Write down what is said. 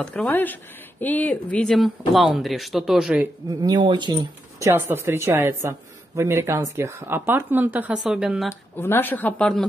Открываешь и видим laundry, что тоже не очень часто встречается в американских apartment ах особенно. В наших apartment.